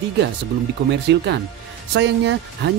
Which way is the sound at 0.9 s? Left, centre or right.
Right.